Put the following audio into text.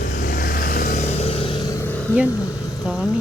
Yun, oh, dami.